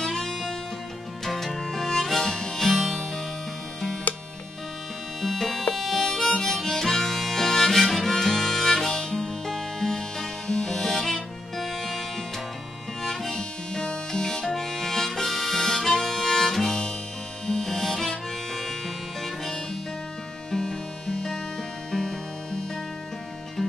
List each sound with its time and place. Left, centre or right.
0.0 s music: centre
1.2 s harmonica: centre
4.1 s music: left
5.2 s music: centre
5.8 s harmonica: centre
13.0 s harmonica: centre